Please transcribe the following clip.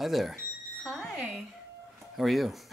Hi there. Hi. How are you?